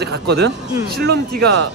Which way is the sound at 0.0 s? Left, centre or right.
Right.